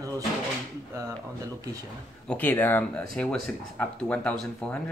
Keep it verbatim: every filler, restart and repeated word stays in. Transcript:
Also on uh, on the location. Okay, um, sewa up to one thousand four hundred.